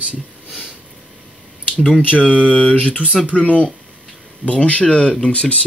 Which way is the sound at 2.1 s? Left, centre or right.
Left.